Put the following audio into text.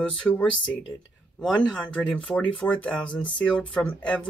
Those who were seated, 144,000 sealed from every